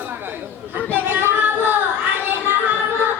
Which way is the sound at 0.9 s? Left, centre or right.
Right.